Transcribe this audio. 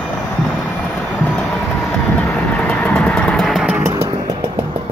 (no speech)